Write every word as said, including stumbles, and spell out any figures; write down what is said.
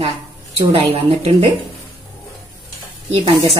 ചൂടായി വന്നിട്ടുണ്ട്. ഈ പഞ്ചസാര.